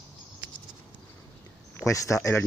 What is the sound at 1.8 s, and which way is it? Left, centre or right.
Speech, left.